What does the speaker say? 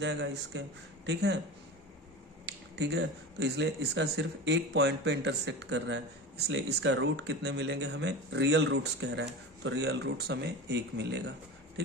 जाएगा इसके, ठीक है, ठीक है। तो इसलिए इसका सिर्फ एक पॉइंट पे इंटरसेक्ट कर रहा है, इसलिए इसका रूट कितने मिलेंगे हमें, रियल रूट्स कह रहा है, तो रियल रूट्स हमें एक मिलेगा। ठीक।